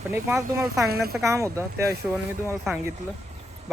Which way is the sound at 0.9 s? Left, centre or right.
Right.